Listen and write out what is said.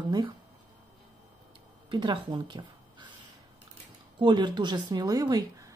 Підрахунків. Колір дуже сміливий.